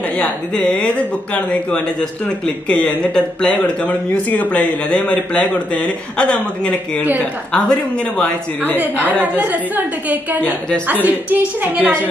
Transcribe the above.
ഇത് ഏത് ബുക്കാണ് നിങ്ങൾക്ക് വേണ്ടത്, ജസ്റ്റ് ഒന്ന് ക്ലിക്ക് ചെയ്യുക, എന്നിട്ട് അത് പ്ലേ കൊടുക്കുക. നമ്മൾ മ്യൂസിക് ഒക്കെ പ്ലേ ചെയ്യില്ല, അതേമാതിരി പ്ലേ കൊടുത്തു കഴിഞ്ഞാൽ അത് നമുക്ക് ഇങ്ങനെ കേൾക്കാം, അവരും ഇങ്ങനെ വായിച്ചു തരില്ലേ.